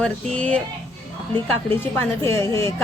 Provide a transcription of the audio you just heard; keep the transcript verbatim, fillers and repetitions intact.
वरती आपली काकडीची पानं ठे हे.